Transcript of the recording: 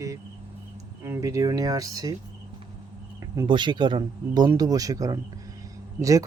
Video নিয়ে আসছি, বশীকরণ, বন্ধু বশীকরণ। যে।